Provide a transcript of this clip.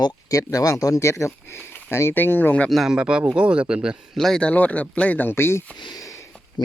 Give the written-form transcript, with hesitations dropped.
6 7ระหว่างต้น7ครับ อันนี้เต้งโรงรับน้ำปลาปลาปูโก้ครับเพื่อนๆไล่ตลอดครับไล่ตั้งปี